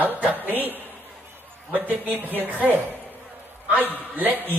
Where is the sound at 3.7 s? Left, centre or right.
Right.